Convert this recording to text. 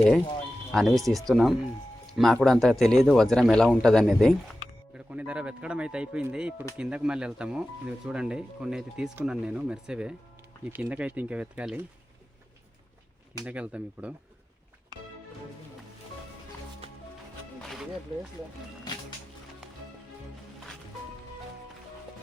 అన్వేషిస్తున్నాం. మాకు కూడా అంత తెలియదు వజ్రం ఎలా ఉంటుంది అనేది. ఇక్కడ కొన్ని ధర వెతకడం అయితే అయిపోయింది. ఇప్పుడు కిందకి మళ్ళీ వెళ్తాము. ఇది చూడండి, కొన్ని అయితే తీసుకున్నాను నేను మెరిసేవే. ఈ కిందకైతే ఇంకా వెతకాలి, కిందకి వెళ్తాం ఇప్పుడు.